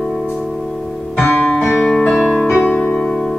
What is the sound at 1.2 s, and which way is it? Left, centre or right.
Music, left.